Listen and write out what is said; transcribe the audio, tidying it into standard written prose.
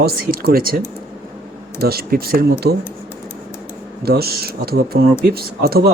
Loss hit করেছে 10 পিপসের মতো, 10 অথবা 15 পিপস অথবা।